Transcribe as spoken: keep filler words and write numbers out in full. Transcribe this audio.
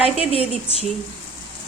কড়াইতে দিয়ে দিচ্ছি।